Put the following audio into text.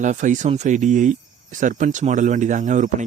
575 DI Sarpanch model வண்டி தாங்க விற்பனை.